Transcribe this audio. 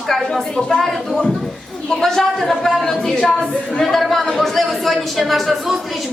Чекають нас попереду. Побажати, напевно, цей час не дарма, можливо, сьогоднішня наша зустріч.